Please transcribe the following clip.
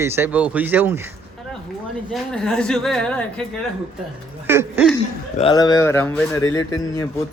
સાહેબ, બહુ હુઈ જવું કે? અરે, હુવાની જ્યાં રાજુભાઈ, હવે આખે કેડે હુતા. હાલો ભાઈ, રામભાઈ ના રિલેટિવ.